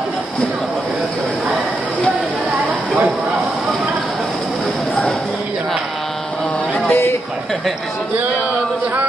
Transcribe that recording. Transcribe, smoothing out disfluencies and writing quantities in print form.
你好。